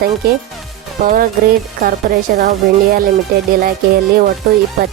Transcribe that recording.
ಸಂಖ್ಯೆ. Power Grid Corporation of India Limited ಇಲಾಖೆಯಲ್ಲಿ ಒಟ್ಟು.